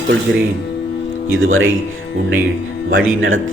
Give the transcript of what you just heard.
கொள்கிறேன். இதுவரை உன்னை வழி நடத்தி.